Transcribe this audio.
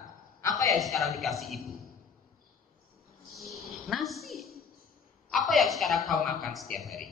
Apa yang sekarang dikasih ibu? Nasi. Apa yang sekarang kau makan setiap hari?